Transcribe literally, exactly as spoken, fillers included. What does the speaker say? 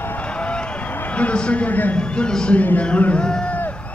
Good to see you again. Good to see you again, really.